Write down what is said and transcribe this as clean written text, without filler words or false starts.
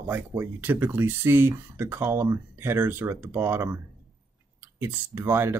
Like what you typically see. The column headers are at the bottom. It's divided